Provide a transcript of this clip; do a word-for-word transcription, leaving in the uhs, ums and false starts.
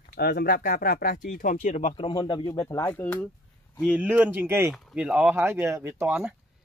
សម្រាប់ការប្រើប្រាស់ជីធម្មជាតិរបស់ក្រុមហ៊ុន W Better Life គឺវាលឿនជាងគេវាល្អហើយវាវាតន់ណា។